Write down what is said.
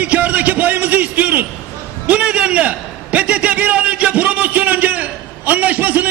Kârdaki payımızı istiyoruz. Bu nedenle PTT bir an önce promosyon önce anlaşmasını